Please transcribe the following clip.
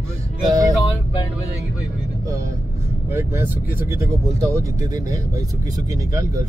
Girlfriend और band बजाएगी भाई मेरा। भाई मैं सुखी सुखी तेरे को बोलता हूँ, जितने दिन है भाई सुखी सुखी निकाल।